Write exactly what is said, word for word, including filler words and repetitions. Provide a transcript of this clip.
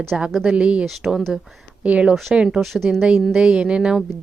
ಜಾಗದಲ್ಲಿ ಎಷ್ಟೊಂದು ಏಳು ವರ್ಷ ಎಂಟು ವರ್ಷದಿಂದ ಹಿಂದೆ ಏನೇನೋ.